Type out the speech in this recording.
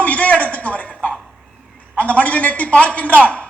இதே இடத்துக்கு வருகின்றான். அந்த மனிதன் எட்டி பார்க்கின்றான்.